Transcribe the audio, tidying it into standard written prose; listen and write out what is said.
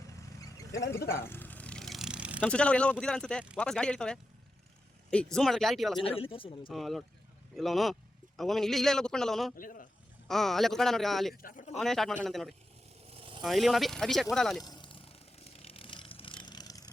ನಮ್ಮ ಸುಜಲ್ ಅವ್ರು ಎಲ್ಲ ಗುದ್ದಿದಾರೆ ಅನ್ಸುತ್ತೆ, ವಾಪಸ್ ಗಾಡಿ ಹೇಳ್ತವೆ. ಏಯ್, ಝೂಮ್ ಮಾಡಿದ್ರೆ ಕ್ಲಾರಿಟಿ ಇರಲ್ಲ ಸುಮ್ನೆ. ಹಾಂ, ಅಲ್ಲಿ ನೋಡಿ, ಇಲ್ಲ ಅವನು ಒಮ್ಮೆ ಇಲ್ಲಿ ಇಲ್ಲೇ ಎಲ್ಲ ಕುತ್ಕೊಂಡಲ್ಲ ಅವನು. ಹಾಂ, ಅಲ್ಲೇ ಕುತ್ಕೊಂಡ ನೋಡ್ರಿ. ಅಲ್ಲಿ ಅವನೇ ಸ್ಟಾರ್ಟ್ ಮಾಡ್ಕೊಂಡಂತೆ ನೋಡ್ರಿ. ಹಾಂ, ಇಲ್ಲಿ ಅವನು ಅಭಿಷೇಕ್ ಹೋದಲ್ಲ ಅಲ್ಲಿ.